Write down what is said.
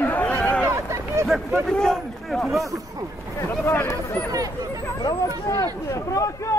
Провокация! Провокация!